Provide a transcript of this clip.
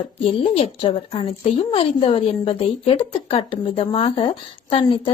எல்லையற்றவர், அனைத்தையும் அறிந்தவர் என்பதை எடுத்துக்காட்டும் விதமாக தன்னை.